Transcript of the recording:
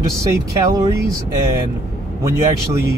To save calories, and when you actually